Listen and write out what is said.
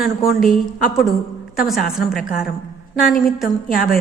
అనుకోండి. అప్పుడు తమ శాసనం ప్రకారం నా నిమిత్తం 50